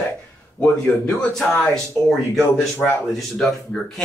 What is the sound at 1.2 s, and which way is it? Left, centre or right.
Speech, centre.